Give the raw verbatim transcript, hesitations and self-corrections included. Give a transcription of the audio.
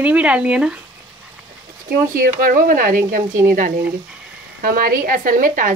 चीनी भी डालनी है ना? क्यों शीर क़ोरमा बना रहे हैं कि हम चीनी डालेंगे? हमारी असल में ताज़ा।